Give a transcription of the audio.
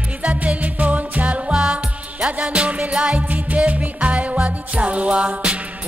It's a telephone chalwa. Jaja know me light it every hour. The chalwa.